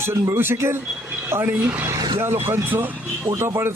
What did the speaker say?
मिळू शकेल आणि या लोकांचं पोटापाण्याचं.